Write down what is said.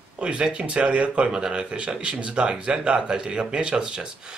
O yüzden kimseyi araya koymadan arkadaşlar işimizi daha güzel, daha kaliteli yapmaya çalışacağız.